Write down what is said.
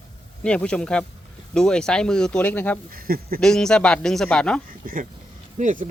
เนี่ยผู้ชมครับ ดูไอ้ซ้ายมือตัวเล็กนะครับ ดึงสะบัดดึงสะบัดเนาะ นี่